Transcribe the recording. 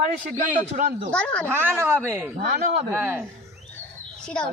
সিদ্ধান্ত চূড়ান্ত। ভালো হবে। ভালো হবে। হ্যাঁ।